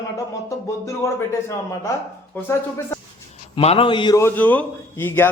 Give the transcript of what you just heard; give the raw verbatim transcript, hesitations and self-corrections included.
అనమాట. మొత్తం బొద్దులు కూడా పెట్టేసాం అనమాట. ఒకసారి చూపిస్తా. మనం ఈరోజు ఈ గ్యాస్.